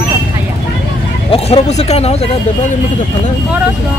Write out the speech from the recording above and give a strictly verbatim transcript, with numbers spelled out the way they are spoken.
O khorok bwswk kana o jaga bebak mwkhwtwng phalnai.